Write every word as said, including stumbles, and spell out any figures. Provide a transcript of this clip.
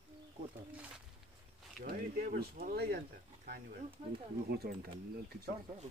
को त? होइन, त्यहाँबाट सल्लै जान्छ पानीबाट। रुख रुखमा चढ्न थाल्यो। चढ्छ।